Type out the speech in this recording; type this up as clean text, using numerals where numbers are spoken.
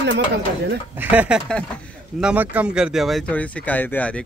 नमक कम कर दिया ना। नमक कम कर दिया भाई, थोड़ी शिकायतें आ रही।